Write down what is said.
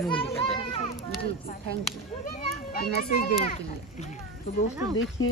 Ji ji, thank you message देने के लिए। तो दोस्तों देखिए।